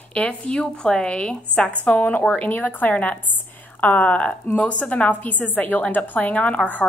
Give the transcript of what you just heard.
If you play saxophone or any of the clarinets, most of the mouthpieces that you'll end up playing on are hard.